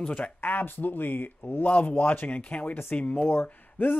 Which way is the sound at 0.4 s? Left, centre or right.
Left.